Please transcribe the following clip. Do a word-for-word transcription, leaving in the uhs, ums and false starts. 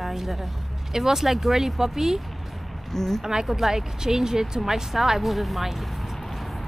Kinda. If it was like girly poppy, Mm. and I could like change it to my style, I wouldn't mind it.